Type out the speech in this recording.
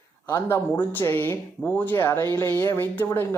அந்த முடிச்சை பூஜை அறையிலேயே வைத்து விடுங்கள்.